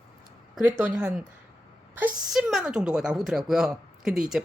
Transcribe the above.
그랬더니 한 80만 원 정도가 나오더라고요. 근데 이제